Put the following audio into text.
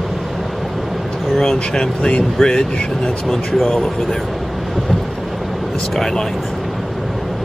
We're on Champlain Bridge, and that's Montreal over there, the skyline.